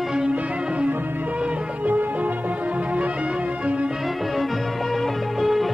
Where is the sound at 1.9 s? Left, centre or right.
Right.